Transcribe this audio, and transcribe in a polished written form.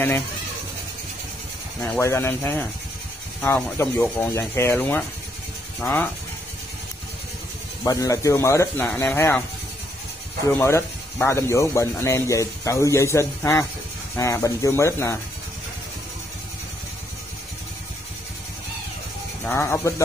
Anh em nè, quay ra anh em thấy nè, không, ở trong ruột còn vàng khè luôn á. Đó, bình là chưa mở đít nè, anh em thấy không? Chưa mở đít, 350 một bình, anh em về tự vệ sinh ha. Nè, bình chưa mở đít nè. Đó, ốc đít.